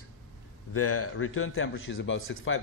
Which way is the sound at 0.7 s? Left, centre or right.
Left.